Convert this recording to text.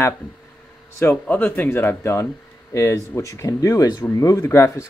Happened. So other things that I've done is what you can do is remove the graphics.